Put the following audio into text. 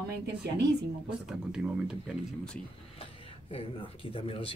En pianísimo. Pues. Está tan continuamente en pianísimo, sí. No, aquí también.